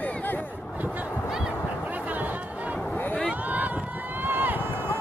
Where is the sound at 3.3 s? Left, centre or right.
Right.